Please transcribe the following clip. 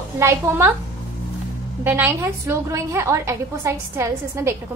lipoma benign है, slow growing है और एडिपोसाइट सेल्स इसमें देखने को